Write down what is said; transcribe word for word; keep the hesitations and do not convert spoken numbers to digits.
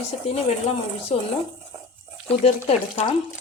ആവശ്യത്തിന് വെള്ളമൊഴിച്ച് ഒന്ന് കുതിർത്തെടുക്കാം.